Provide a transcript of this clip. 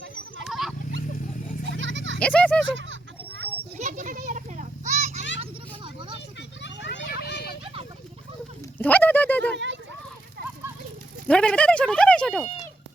এসো এসো এসো। ধর ধর ধর ধর ধর, ধরে ফেলবে, তাড়াতাড়ি ছোট, তাড়াতাড়ি ছোট।